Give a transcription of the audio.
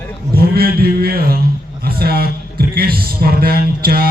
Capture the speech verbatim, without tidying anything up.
भव्य दिव्य अशा क्रिकेट स्पर्धांच्या.